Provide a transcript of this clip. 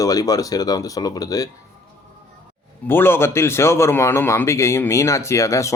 வழிபாடு செய்கிறதா வந்து சொல்லப்படுது. பூலோகத்தில் சிவபெருமானும் அம்பிகையும் மீனாட்சியாக